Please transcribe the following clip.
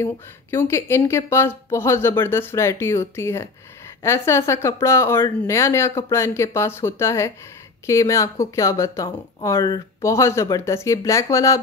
हूँ क्योंकि इनके पास बहुत ज़बरदस्त वैरायटी होती है। ऐसा ऐसा कपड़ा और नया नया कपड़ा इनके पास होता है कि मैं आपको क्या बताऊं, और बहुत ज़बरदस्त। ये ब्लैक वाला।